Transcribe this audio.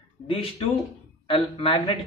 These two magnetic